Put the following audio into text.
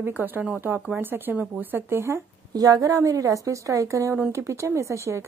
भी क्वेश्चन हो तो आप कमेंट सेक्शन में पूछ सकते हैं, या अगर आप मेरी रेसिपीज ट्राई करें और उनकी पिक्चर मेरे साथ शेयर।